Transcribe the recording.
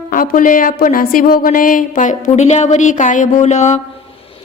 आपुले आपणासी भोगणे, पुढल्यावरी काय बोल.